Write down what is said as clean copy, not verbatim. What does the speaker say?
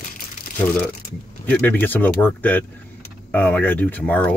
Some of the maybe get some of the work that I got to do tomorrow.